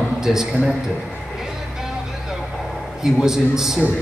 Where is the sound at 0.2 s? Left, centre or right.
Centre.